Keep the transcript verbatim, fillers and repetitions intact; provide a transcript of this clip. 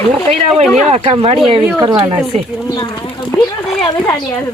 નો કર્યા હોય ને એવા કામ વાડી આવીને કરવાના છે.